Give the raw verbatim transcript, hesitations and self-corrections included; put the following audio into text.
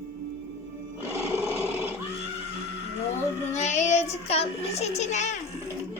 Ne oldu, ne ilacı katmış içine?